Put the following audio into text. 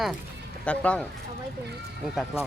ตากล้อง เอาไว้ตรงนี้ มึงตากล้อง